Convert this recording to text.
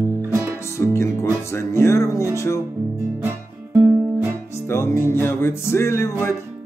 Сукин кот занервничал, стал меня выцеливать.